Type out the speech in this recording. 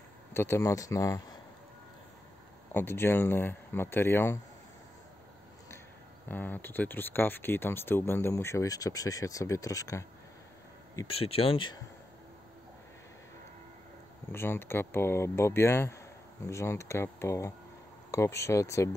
To temat na oddzielny materiał. Tutaj truskawki, tam z tyłu będę musiał jeszcze przesiać sobie troszkę i przyciąć. Grządka po bobie, grządka po koprze, cebuli.